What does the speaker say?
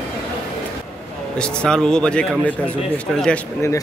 سهار به 7 بجې کمرې ته ځو، نیشنل.